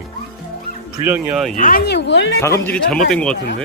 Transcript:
불량이야, 이게. 아니, 원래 박음질이 잘못된 것 같은데?